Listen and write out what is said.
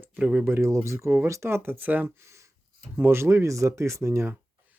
При виборі лобзикового верстата це можливість затиснення.